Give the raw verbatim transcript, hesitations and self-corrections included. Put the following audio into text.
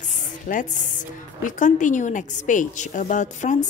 Let's we continue next page about Franz.